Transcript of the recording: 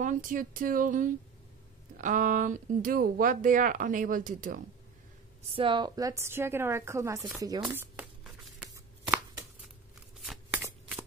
Want you to do what they are unable to do. So let's check an oracle message for you.